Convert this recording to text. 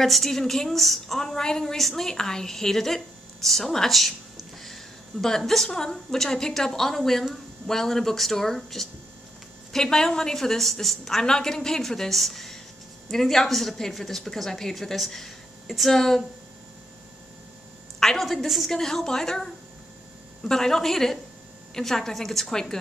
Read Stephen King's On Writing recently. I hated it so much. But this one, which I picked up on a whim while in a bookstore, just paid my own money for this. I'm not getting paid for this. I'm getting the opposite of paid for this because I paid for this. I don't think this is going to help either, but I don't hate it. In fact, I think it's quite good.